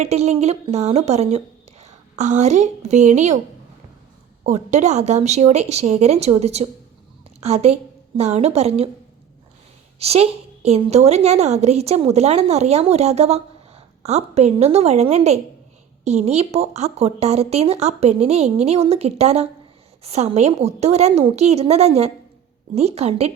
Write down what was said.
ഇഷ്ടപ്പെട്ടില്ലെങ്കിലും നാണു പറഞ്ഞു. ആര്, വേണിയോ? ഒട്ടൊരു ആകാംക്ഷയോടെ ശേഖരൻ ചോദിച്ചു. അതെ, നാണു പറഞ്ഞു. ഷേ, എന്തോരം ഞാൻ ആഗ്രഹിച്ച മുതലാണെന്നറിയാമോ രാഘവ? ആ പെണ്ണൊന്ന് വഴങ്ങണ്ടേ? ഇനിയിപ്പോ ആ കൊട്ടാരത്തീന്ന് ആ പെണ്ണിനെ എങ്ങനെയൊന്ന് കിട്ടാനാ? സമയം ഒത്തുവരാൻ നോക്കിയിരുന്നതാ ഞാൻ. നീ കണ്ടിട്ട്.